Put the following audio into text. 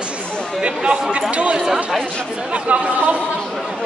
Wir brauchen Geduld. Wir brauchen Hoffnung.